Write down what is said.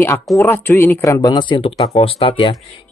Akurat cuy, ini keren banget sih untuk Takostat ya.